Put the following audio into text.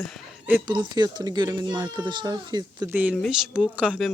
Evet, bunun fiyatını göremedim arkadaşlar. Fiyatı değilmiş. Bu kahve.